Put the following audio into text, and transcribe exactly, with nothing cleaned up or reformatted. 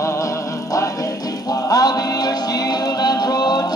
Why, baby, why? I'll be your shield and protector.